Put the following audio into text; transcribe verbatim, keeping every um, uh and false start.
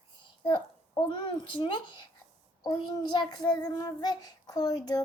Ve onun içine oyuncaklarımızı koyduk.